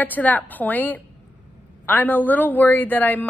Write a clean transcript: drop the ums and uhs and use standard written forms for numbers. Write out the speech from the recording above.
To that point, I'm a little worried that I